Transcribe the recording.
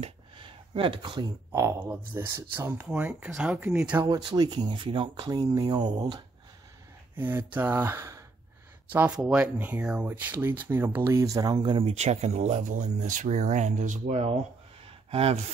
I'm gonna have to clean all of this at some point, because how can you tell what's leaking if you don't clean the old? It's awful wet in here, which leads me to believe that I'm going to be checking the level in this rear end as well. I have